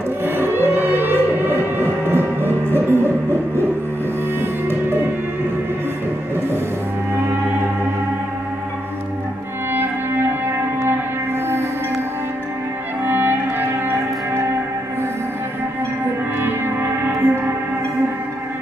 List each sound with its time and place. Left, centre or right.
0.2 s music: right
9.8 s music: right
13.0 s music: right
16.3 s music: right